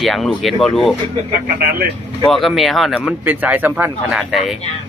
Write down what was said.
สียงลูกเห็นบ่ลูก ขนาดเลย พ่อกับแม่เฮาน่ะมันเป็นสายสัมพันธ์ขนาดใด